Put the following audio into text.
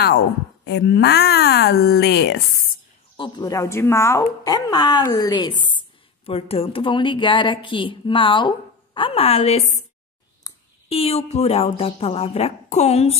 Mal é males. O plural de mal é males. Portanto, vão ligar aqui mal a males. E o plural da palavra.